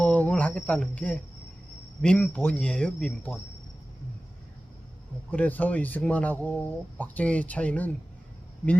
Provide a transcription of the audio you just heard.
하겠다는 게 민본이에요. 민본. 그래서 이승만하고 박정희 차이는.